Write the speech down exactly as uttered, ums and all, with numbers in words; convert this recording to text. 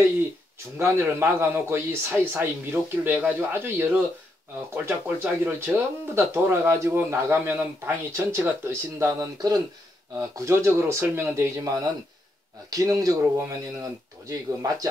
이 중간을 막아놓고 이 사이사이 미로길로 해가지고 아주 여러 어, 꼴짝꼴짝이를 전부 다 돌아가지고 나가면은 방이 전체가 떠신다는 그런 어, 구조적으로 설명은 되지만은 어, 기능적으로 보면은 도저히 그 맞지.